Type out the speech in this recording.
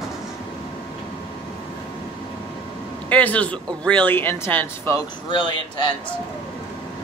This is really intense, folks. Really intense.